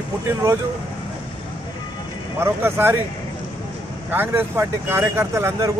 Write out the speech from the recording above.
పుట్టినరోజు మరొకసారి కాంగ్రెస్ పార్టీ కార్యకర్తలందరూ.